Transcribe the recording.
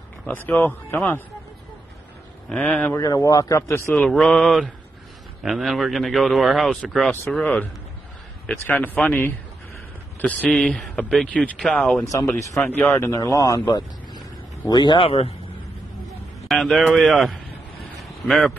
Let's go. Come on. And we're going to walk up this little road, and then we're going to go to our house across the road. It's kind of funny to see a big, huge cow in somebody's front yard in their lawn, but we have her. And there we are.